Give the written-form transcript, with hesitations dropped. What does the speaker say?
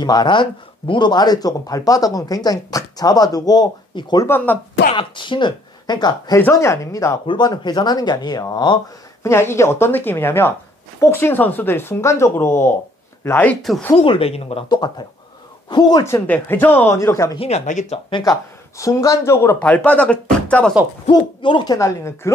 말한 무릎 아래쪽은 발바닥은 굉장히 탁 잡아두고 이 골반만 빡 치는, 그러니까 회전이 아닙니다. 골반은 회전하는 게 아니에요. 그냥 이게 어떤 느낌이냐면 복싱 선수들이 순간적으로 라이트 훅을 매기는 거랑 똑같아요. 훅을 치는데 회전 이렇게 하면 힘이 안 나겠죠. 그러니까 순간적으로 발바닥을 탁 잡아서 훅 요렇게 날리는 그런.